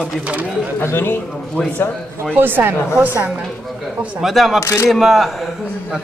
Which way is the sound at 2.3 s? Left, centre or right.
Right.